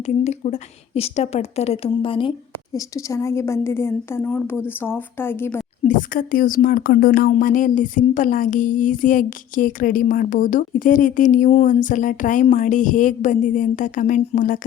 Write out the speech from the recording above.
ತಿನ್ನಲಿಕ್ಕೆ ಕೂಡ ಇಷ್ಟಪಡ್ತಾರೆ ತುಂಬಾ. ಎಷ್ಟು ಚೆನ್ನಾಗಿ ಬಂದಿದೆ ಅಂತ ನೋಡ್ಬೋದು, ಸಾಫ್ಟಾಗಿ. ಬಿಸ್ಕತ್ ಯೂಸ್ ಮಾಡಿಕೊಂಡು ನಾವು ಮನೆಯಲ್ಲಿ ಸಿಂಪಲ್ ಆಗಿ ಈಸಿಯಾಗಿ ಕೇಕ್ ರೆಡಿ ಮಾಡ್ಬೋದು. ಇದೇ ರೀತಿ ನೀವು ಒಂದ್ಸಲ ಟ್ರೈ ಮಾಡಿ ಹೇಗೆ ಬಂದಿದೆ ಅಂತ ಕಮೆಂಟ್ ಮೂಲಕ.